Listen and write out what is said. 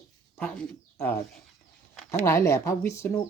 พระ ทั้งหลายแหล่พระวิษณุ